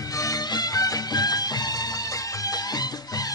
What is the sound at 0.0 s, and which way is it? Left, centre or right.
Music, left.